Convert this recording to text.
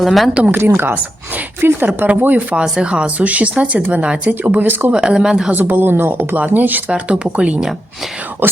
Елементом Green Gas. Фільтр парової фази газу 1612 – обов'язковий елемент газобалонного обладнання четвертого покоління.